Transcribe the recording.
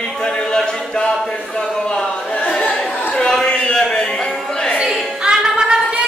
Vita nella città tentacolare, tra mille pericoli. Sì, hanno mandato.